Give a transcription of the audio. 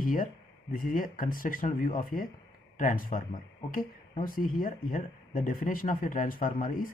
Here this is a constructional view of a transformer. Okay, now see here the definition of a transformer is